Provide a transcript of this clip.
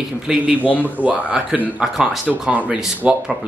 Completely. One, well, I still can't really squat properly.